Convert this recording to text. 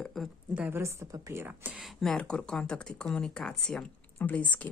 da je vrsta papira. Merkur, kontakt i komunikacija, bliski.